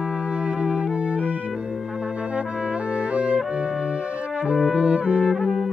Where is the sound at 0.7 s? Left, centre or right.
Centre.